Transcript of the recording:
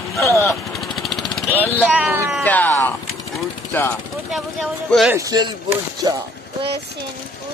നല്ല പൂച്ച പൂച്ച. പൂച്ച പൂച്ച പൂച്ച. സ്പെഷ്യൽ പൂച്ച.